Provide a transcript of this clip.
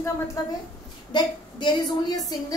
का मतलब है that there is only a single.